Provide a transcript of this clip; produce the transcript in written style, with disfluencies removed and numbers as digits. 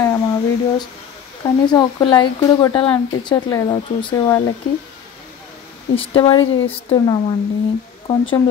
మా వీడియోస్? కనీసం ఒక్క లైక్ కూడా కొట్టాలనిపించట్లేదా చూసే వాళ్ళకి? ఇష్టపడి చేస్తున్నామండి, కొంచెం.